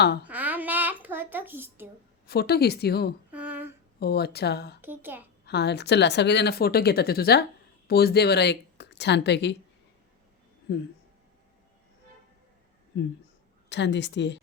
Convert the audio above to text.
हाँ, मैं फोटो खींचती हूँ. फोटो खींचती हो? हाँ. हो, अच्छा. ठीक है. हां, चला, सगळेजण फोटो घेतात ते. तुझा पोज दे बरं एक छानपैकी. हं. हं. छान दिसतीये.